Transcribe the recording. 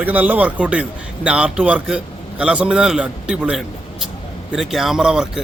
അതൊക്കെ നല്ല വർക്കൗട്ട് ചെയ്തു. ഇതിന്റെ ആർട്ട് വർക്ക്, കലാസംവിധാനമല്ലേ അടിപൊളിയുണ്ട്. പിന്നെ ക്യാമറ വർക്ക്.